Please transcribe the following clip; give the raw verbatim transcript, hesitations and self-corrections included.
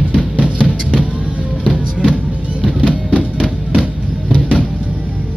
Sige.